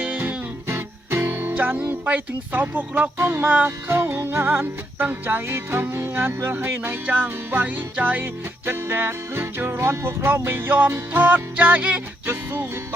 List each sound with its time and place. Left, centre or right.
0.0 s music: right
8.2 s music: right
12.3 s music: right